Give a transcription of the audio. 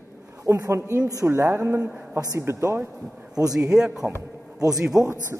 um von ihm zu lernen, was sie bedeuten, wo sie herkommen, wo sie wurzeln.